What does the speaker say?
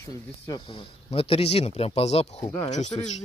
Что ли, 10-го. Ну это резина, прям по запаху да, чувствуется.